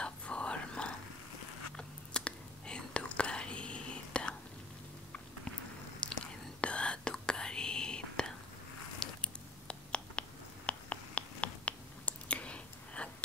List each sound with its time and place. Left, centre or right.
0.0 s whispering: centre
6.0 s whispering: centre
9.0 s biting: centre
10.7 s a sound: left